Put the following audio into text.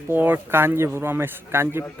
Por kanyi puro amesh, kanyi